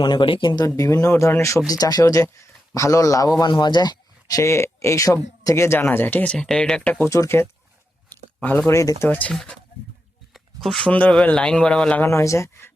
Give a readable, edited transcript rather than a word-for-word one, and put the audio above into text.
মনে করি, কিন্তু বিভিন্ন ধরনের সবজি চাষেও যে ভালো লাভবান হওয়া যায় সে এইসব থেকে জানা যায়, ঠিক আছে। এটা একটা কচুর ক্ষেত, ভালো করেই দেখতে পাচ্ছেন, খুব সুন্দরভাবে লাইন বরাবর লাগানো হয়েছে।